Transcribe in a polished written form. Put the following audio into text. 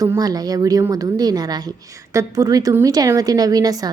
तुम्हाला या व्हिडिओमधून देणार आहे. तत्पूर्वी तुम्ही चॅनलवरती नवीन असाल.